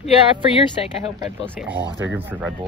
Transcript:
Yeah, for your sake, I hope Red Bull's here. Oh, they're giving free Red Bull.